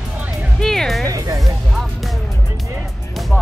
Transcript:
Here.